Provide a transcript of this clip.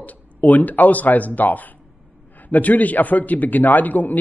und ausreisen darf. Natürlich erfolgt die Begnadigung